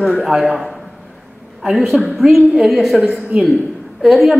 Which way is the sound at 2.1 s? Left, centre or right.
Centre.